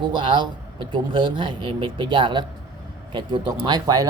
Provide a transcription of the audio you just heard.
กูก็เอาประจุมเพลิงให้ไม่ไปยากแล้ว แค่จุดดอกไม้ไฟแล้ว